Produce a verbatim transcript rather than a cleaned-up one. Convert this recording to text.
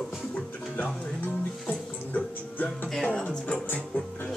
Put the lime in the coconut, Damn, that looks good.